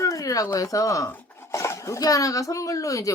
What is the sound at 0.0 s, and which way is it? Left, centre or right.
Speech, left.